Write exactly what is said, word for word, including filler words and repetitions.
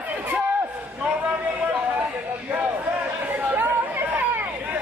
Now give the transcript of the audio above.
Control his head.